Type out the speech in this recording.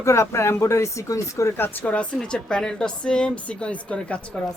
করে আপনার embroidery sequence করে কাজ করা আছে, নিচের প্যানেলটা সেম সিকোয়েন্স করে কাজ করা আছে।